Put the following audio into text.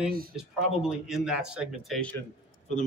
Is probably in that segmentation for the.